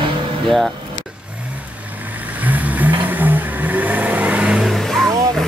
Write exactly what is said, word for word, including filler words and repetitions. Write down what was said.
Yeah.